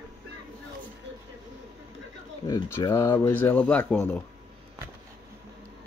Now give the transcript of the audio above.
Good job. Where's the yellow black Waldo?